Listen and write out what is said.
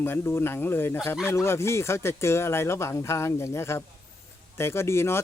เหมือนดูหนังเลยนะครับ ไม่รู้ว่าพี่เขาจะเจออะไรระหว่างทางอย่างเงี้ยครับ แต่ก็ดีเนาะ